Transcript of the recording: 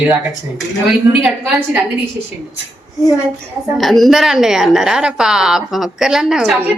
ఇన్ని కట్టుకొని అన్ని తీసేసిండు. అందరూ అన్నయ్య అన్నారా? రా పాపం ఒక్కర్లన్నా.